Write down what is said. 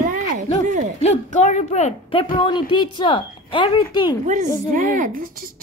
Look, garlic bread, pepperoni pizza, everything. What is that? Let's just.